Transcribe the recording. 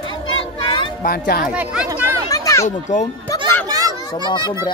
បានចាយ។ ទូលបង្គំសូមអរគុណព្រះ។